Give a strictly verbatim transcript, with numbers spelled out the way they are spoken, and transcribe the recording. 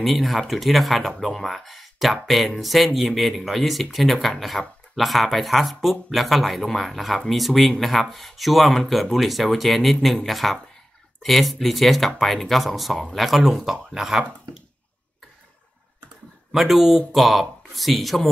นี้นะครับ จุดที่ราคา drop ลงมา จะเป็นเส้น EMA หนึ่งร้อยยี่สิบ เช่นเดียวกันนะครับ ราคาไป touch ปุ๊บ แล้วก็ไหลลงมานะครับ มีสวิงนะครับ ช่วงมันเกิด bullish divergence นิดนึงนะครับ test retest กลับไป หนึ่งเก้าสองสอง แล้วก็ลงต่อนะครับ มาดูกรอบ สี่ ชั่วโมง